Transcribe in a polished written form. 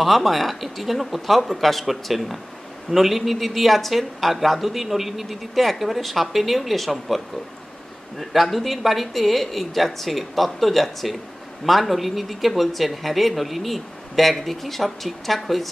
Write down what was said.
মহামায়া এটি যেন কোথাও প্রকাশ করছেন না। নলিনী দিদি আছেন, আর রাধুদি নলিনী দিদিতে একেবারে সাপে নেউলে সম্পর্ক। রাধুদির বাড়িতে এই যাচ্ছে তত্ত্ব যাচ্ছে, মা নলিনীদিকে বলছেন, হ্যাঁ রে নলিনী, দেখ দেখি সব ঠিকঠাক হয়েছে।